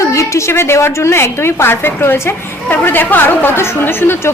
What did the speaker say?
Gift হিসেবে দেওয়ার জন্য একদমই পারফেক্ট রয়েছে। তারপরে দেখো আরো কত সুন্দর সুন্দর।